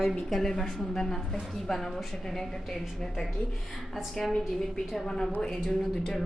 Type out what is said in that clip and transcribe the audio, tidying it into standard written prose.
বিকালে বা সন্ধ্যার নাস্তা কী বানাবো সেটা নিয়ে একটা টেনশনে থাকি। আজকে আমি ডিমের পিঠা বানাবো, এই জন্য দুইটা।